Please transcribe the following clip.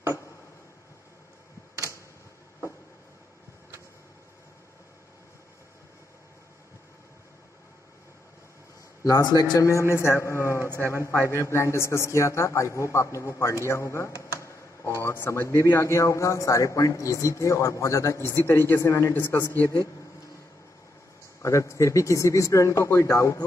Last lecture में हमने 7 5 year plan discuss किया था। I hope आपने वो पढ़ लिया होगा और समझ में भी आ गया होगा। सारे पॉइंट इजी थे और बहुत ज़्यादा इजी तरीके से मैंने डिस्कस किए थे। अगर फिर भी किसी भी स्टूडेंट को कोई डाउट हो।